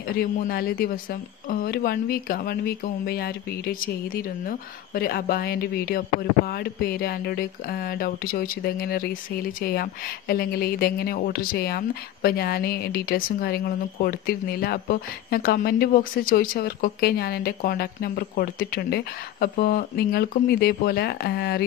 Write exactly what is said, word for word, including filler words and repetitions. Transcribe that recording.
ഒരു മൂന്നാല് ദിവസം, ഒരു one week one week മുമ്പേ ഞാനൊരു വീഡിയോ ചെയ്തിരുന്നു, ഒരു അബായന്റെ വീഡിയോ. അപ്പോൾ ഒരുപാട് പേര് എന്നോട് ഡൗട്ട് ചോദിച്ചു, ഇതെങ്ങനെ റീസെയിൽ ചെയ്യാം, അല്ലെങ്കിൽ ഇതെങ്ങനെ ഓർഡർ ചെയ്യാം. അപ്പോൾ ഞാൻ ഡീറ്റെയിൽസും കാര്യങ്ങളൊന്നും കൊടുത്തിരുന്നില്ല. അപ്പോൾ ഞാൻ കമൻറ്റ് ബോക്സിൽ ചോദിച്ചവർക്കൊക്കെ ഞാൻ എന്റെ കോൺടാക്റ്റ് നമ്പർ കൊടുത്തിട്ടുണ്ട്. അപ്പോൾ നിങ്ങൾക്കും ഇതേപോലെ.